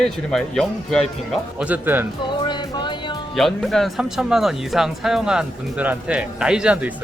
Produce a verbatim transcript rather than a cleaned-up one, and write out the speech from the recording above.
줄임말 영 브이아이피인가? 어쨌든 연간 삼천만 원 이상 사용한 분들한테 나이 제한도 있어요.